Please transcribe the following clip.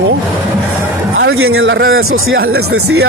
Alguien en las redes sociales decía